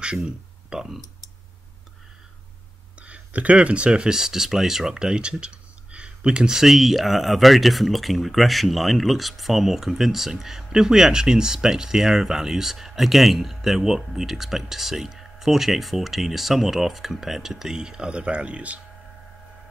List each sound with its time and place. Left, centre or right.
0.0 s speech: centre
3.0 s speech: right